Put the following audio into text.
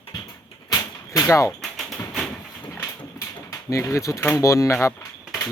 คือเก้า นี่คือชุดข้างบนนะครับ